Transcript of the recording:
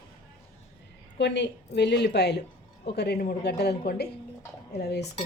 కొన్ని వెల్లుల్లిపాయలు ఒక 2-3 గడ్డలు అనుకోండి, ఇలా వేసుకుందాం.